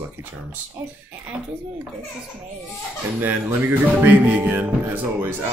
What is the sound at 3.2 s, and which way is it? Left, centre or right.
Speech, right.